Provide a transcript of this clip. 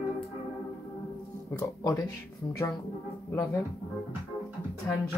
We got Oddish from Jungle, love him. Tangela.